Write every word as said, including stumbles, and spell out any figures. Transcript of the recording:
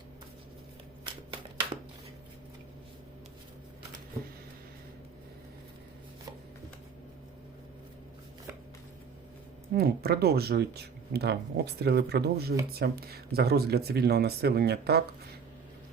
Ну, продовжують, да, обстріли продовжуються. Загрози для цивільного населення так.